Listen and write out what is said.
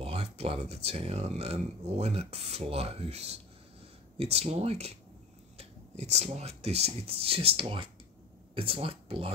Lifeblood of the town, and when it flows, it's like this, it's just like, it's like blood.